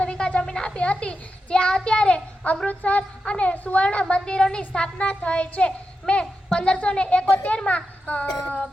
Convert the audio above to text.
વીઘા જમીન આપી હતી, જ્યાં અત્યારે અમૃતસર અને સુવર્ણ મંદિરોની સ્થાપના થઈ છે. મેં 1571માં.